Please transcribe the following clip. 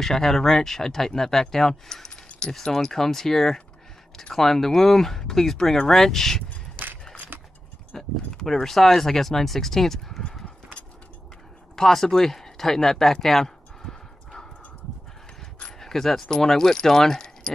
Wish I had a wrench, I'd tighten that back down. If someone comes here to climb the Woom, please bring a wrench. Whatever size, I guess 9/16. Possibly tighten that back down, because that's the one I whipped on.